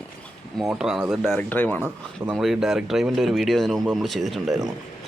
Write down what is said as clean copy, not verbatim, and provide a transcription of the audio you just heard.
മോട്ടറാണ്. അത് ഡയറക്റ്റ് ഡ്രൈവാണ്. അപ്പോൾ നമ്മൾ ഈ ഡയറക്റ്റ് ഡ്രൈവിന്റെ ഒരു വീഡിയോ ഇതിനു മുമ്പ് നമ്മൾ ചെയ്തിട്ടുണ്ടായിരുന്നു.